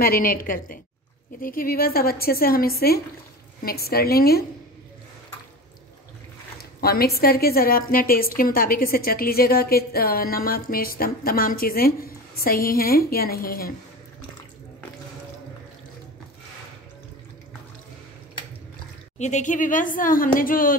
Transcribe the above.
Marinate करते हैं। ये देखिए व्यूअर्स, अब अच्छे से हम इसे मिक्स कर लेंगे और मिक्स करके ज़रा अपने टेस्ट के मुताबिक इसे चख लीजिएगा कि नमक मिर्च तमाम चीज़ें सही हैं या नहीं हैं। ये देखिए व्यूअर्स, हमने जो